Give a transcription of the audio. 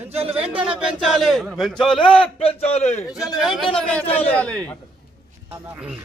పెన్షన్లు వెంటనే పెంచాలి. పెంచాలి, పెంచాలి. పెన్షన్లు వెంటనే పెంచాలి.